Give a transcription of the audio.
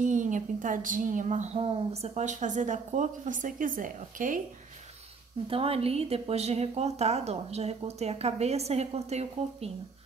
Pintadinha, marrom, você pode fazer da cor que você quiser, ok? Então, ali, depois de recortado, ó, já recortei a cabeça e recortei o corpinho.